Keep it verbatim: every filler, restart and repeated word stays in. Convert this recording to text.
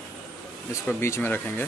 इसको बीच में रखेंगे।